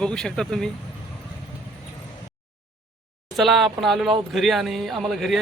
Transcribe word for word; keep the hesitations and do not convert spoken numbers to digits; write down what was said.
बघू शकता तुम्ही. चला, आपण आलेलो आहोत घरी आणि आम्हाला घरी.